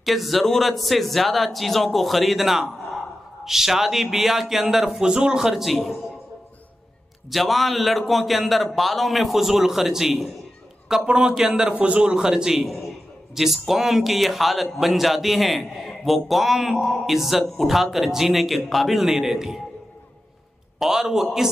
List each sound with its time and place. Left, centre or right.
0.0 s a man's voice: centre
7.2 s a man's voice: centre
12.6 s a man's voice: centre
20.8 s a man's voice: centre